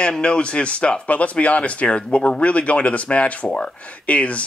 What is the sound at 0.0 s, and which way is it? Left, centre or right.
Speech, centre.